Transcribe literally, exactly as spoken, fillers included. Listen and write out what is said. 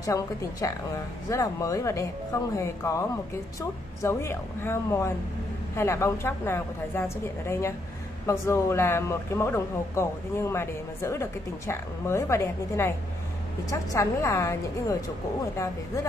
Trong cái tình trạng rất là mới và đẹp, không hề có một cái chút dấu hiệu hao mòn hay là bong tróc nào của thời gian xuất hiện ở đây nha. Mặc dù là một cái mẫu đồng hồ cổ, thế nhưng mà để mà giữ được cái tình trạng mới và đẹp như thế này thì chắc chắn là những cái người chủ cũ người ta phải rất là